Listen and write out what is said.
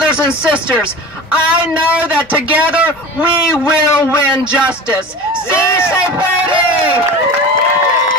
And sisters, I know that together we will win justice. Si se puede!